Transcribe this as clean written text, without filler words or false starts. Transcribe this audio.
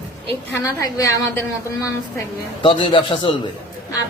এই থানা থাকবে, আমাদের মতন মানুষ থাকবে, ততদিন ব্যবসা চলবে। আর।